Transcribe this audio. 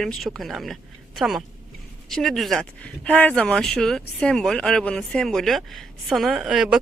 Çok önemli. Tamam. Şimdi düzelt. Her zaman şu sembol, arabanın sembolü sana.